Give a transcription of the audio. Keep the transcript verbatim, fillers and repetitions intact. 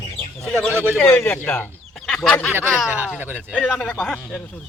সিধা করে কই। এই যে একটা। সিধা করেছে, হ্যাঁ, সিধা করেছে। এই যে আমরা রাখবা, হ্যাঁ।